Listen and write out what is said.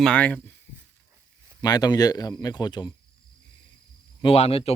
ไม้ครับ ไม้ต้องเยอะครับ ไม่โคจม เมื่อวานก็จม